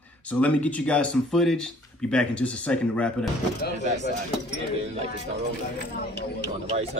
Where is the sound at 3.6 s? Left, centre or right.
Left.